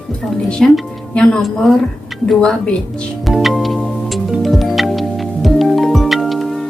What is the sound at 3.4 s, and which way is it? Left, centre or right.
Music, centre.